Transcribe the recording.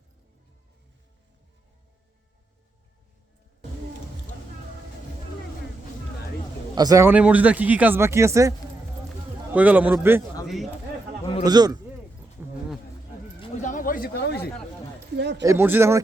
আচ্ছা, এখন এই মসজিদের কি কি কাজ বাকি আছে? কই গেল মুরব্বী? হুজুর, এই মসজিদ এখন।